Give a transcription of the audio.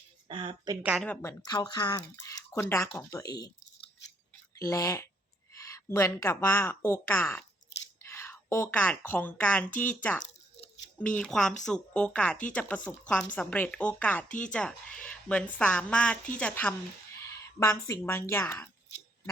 นะคะเป็นการที่แบบเหมือนเข้าข้างคนรักของตัวเอง และ เหมือนกับว่าโอกาสของการที่จะ มีความสุข โอกาสที่จะประสบความสำเร็จ โอกาสที่จะเหมือนสามารถที่จะทำ บางสิ่งบางอย่าง